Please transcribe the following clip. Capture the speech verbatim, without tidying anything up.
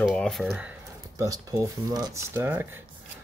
Show off our best pull from that stack.